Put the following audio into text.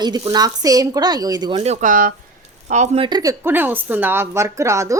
ఇది నాకు సేమ్ కూడా ఇదిగోండి ఒక హాఫ్ మీటర్కి ఎక్కువనే వస్తుంది, ఆ వర్క్ రాదు.